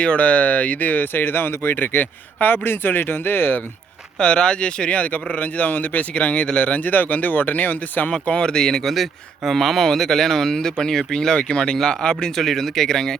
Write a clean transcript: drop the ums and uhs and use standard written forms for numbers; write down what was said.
இது சைடு தான் வந்து போயிட்டுருக்கு அப்படின்னு சொல்லிட்டு வந்து ராஜேஸ்வரியும் அதுக்கப்புறம் ரஞ்சிதாவும் வந்து பேசிக்கிறாங்க. இதில் ரஞ்சிதாவுக்கு வந்து உடனே வந்து செம்ம கோவம் வருது. எனக்கு வந்து மாமா வந்து கல்யாணம் வந்து பண்ணி வைப்பீங்களா வைக்க மாட்டீங்களா அப்படின்னு சொல்லிட்டு வந்து கேட்குறாங்க.